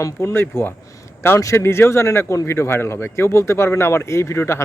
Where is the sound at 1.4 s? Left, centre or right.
Left.